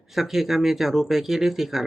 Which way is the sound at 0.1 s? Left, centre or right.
Centre.